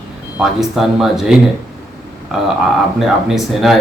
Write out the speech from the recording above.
પાકિસ્તાનમાં જઈને આપણી સેનાએ.